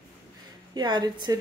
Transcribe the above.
E a área de serviço.